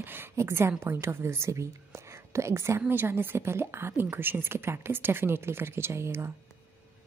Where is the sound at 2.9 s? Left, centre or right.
Right.